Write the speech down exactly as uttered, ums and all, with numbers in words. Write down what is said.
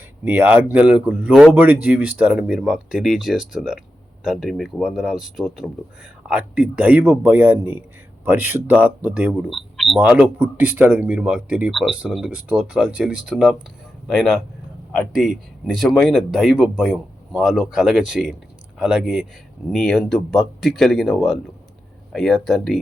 నీ ఆజ్ఞలకు లోబడి జీవిస్తారని మీరు మాకు తెలియజేస్తున్నారు. తండ్రి, మీకు వందనాలు, స్తోత్రములు. అట్టి దైవ భయాన్ని పరిశుద్ధాత్మ దేవుడు మాలో పుట్టిస్తాడని మీరు మాకు తెలియపరుస్తున్నందుకు స్తోత్రాలు చెల్లిస్తున్నాం. అయినా అట్టి నిజమైన దైవ భయం మాలో కలగ చేయండి. అలాగే నీ యందు భక్తి కలిగిన వాళ్ళు అయ్యా తండ్రి.